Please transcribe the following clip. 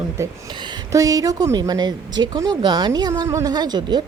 শুনতে। তো এইরকমই মানে যে কোনো গানই আমার মনে হয়, যদিও।